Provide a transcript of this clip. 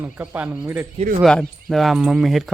કપાનું મુહૂર્ત કર્યું આ. આમ મમ્મી હેરખો.